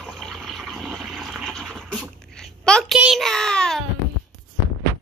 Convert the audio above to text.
Volcano!